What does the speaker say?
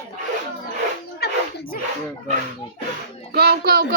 কও কও।